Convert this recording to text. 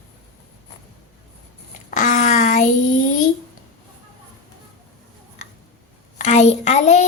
आई आई आले.